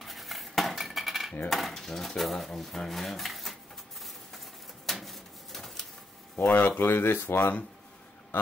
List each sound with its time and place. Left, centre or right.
0.0 s cutlery: centre
1.5 s speech: centre
4.8 s a sound: centre
6.3 s speech: left
6.8 s speech: left